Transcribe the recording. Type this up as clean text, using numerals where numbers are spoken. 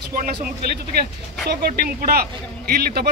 ಸ್ಕ್ವಾಡ್ನ ಸಮ್ಮುಖದಲ್ಲಿ ಜೊತೆಗೆ SOCO team ಕೂಡ ಇಲ್ಲಿ.